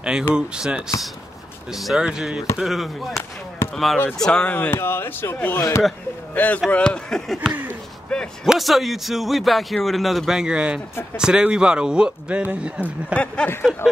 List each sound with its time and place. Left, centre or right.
0.3 s a man's voice: centre
4.6 s speech: left
5.6 s speech: left
6.3 s a man's voice: left; by 12.9 s centre
13.1 s speech: centre